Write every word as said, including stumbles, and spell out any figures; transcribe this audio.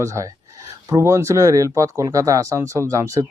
হয়। পূর্বাঞ্চলীয় রেলপথ কলকাতা, আসানসোল, জামশেদপুর।